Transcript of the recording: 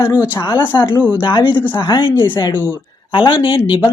చాలా సార్లు దావీదుకు సహాయం చేశాడు. అలానే.